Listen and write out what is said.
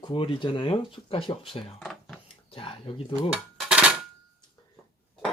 9월이잖아요. 쑥갓이 없어요. 자, 여기도.